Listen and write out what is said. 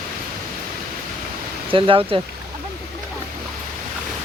चल जाऊ, चल. आपण तिकडे जाऊ.